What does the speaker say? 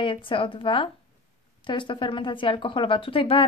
CO2. To jest to fermentacja alkoholowa. Tutaj